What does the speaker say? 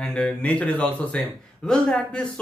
And nature is also same. Will that be so?